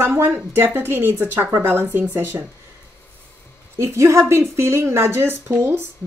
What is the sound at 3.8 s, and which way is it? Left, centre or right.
A woman's voice, right.